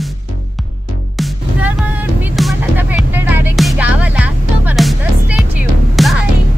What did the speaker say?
तर मग मी तुम्हाला आता भेटते डायरेक्टली गावाला, तोपर्यंत stay tune, bye.